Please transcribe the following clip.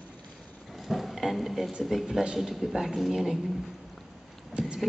And it's a big pleasure to be back in Munich. It's been